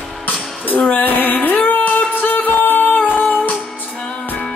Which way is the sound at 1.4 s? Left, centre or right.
Left.